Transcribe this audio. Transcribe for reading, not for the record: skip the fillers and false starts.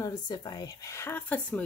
Notice if I have half a smoothie.